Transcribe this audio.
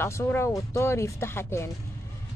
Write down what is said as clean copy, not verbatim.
العصورة والطار يفتحها تاني.